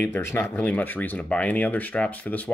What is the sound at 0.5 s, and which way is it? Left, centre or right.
Speech, left.